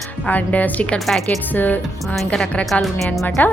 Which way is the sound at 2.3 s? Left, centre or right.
Centre.